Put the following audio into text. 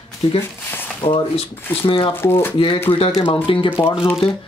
ठीक है। और इसमें आपको ये ट्विटर के माउंटिंग के पॉड्स होते हैं।